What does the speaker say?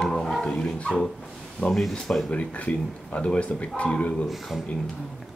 Wrong with the urine. So normally this part is very clean, otherwise the bacteria will come in.